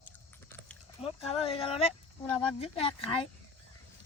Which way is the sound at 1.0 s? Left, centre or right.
Centre.